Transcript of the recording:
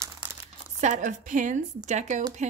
Set of pins, deco pins.